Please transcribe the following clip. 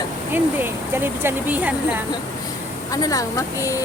Hindi, Jollibee-Jollibeehan lang. Ano lang, maki.